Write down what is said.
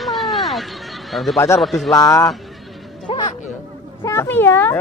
Mas. Nanti pacar wedhus lah. Sing apik ya.